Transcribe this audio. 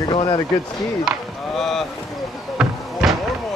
You're going at a good speed. For normal.